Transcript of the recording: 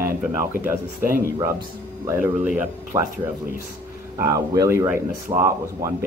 And Vejmelka does his thing. He rubs literally a plethora of Leafs. Willie right in the slot was one